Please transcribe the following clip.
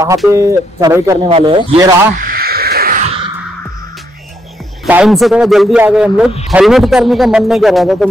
यहाँ पे चढ़ाई करने वाले हैं। ये रहा, टाइम से थोड़ा जल्दी आ गए हम लोग। हेलमेट करने का मन नहीं कर रहा था तो।